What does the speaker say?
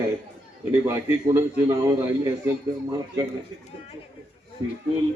आणि बाकी कोणाची नावं राहिली असेल तर माफ करा. सिडकुल.